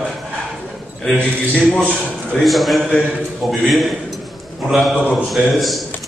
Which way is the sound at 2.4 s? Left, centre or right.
Centre.